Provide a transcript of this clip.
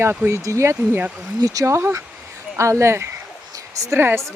Ніякої дієти, ніякого нічого. Але стрес.